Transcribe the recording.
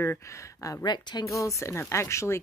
Rectangles, and I've actually